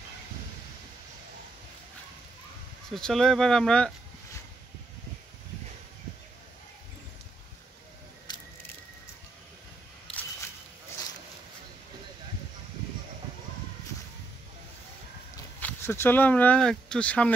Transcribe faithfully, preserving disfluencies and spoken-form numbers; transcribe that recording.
তো চলো এবার আমরা তো চলো আমরা একটু সামনে।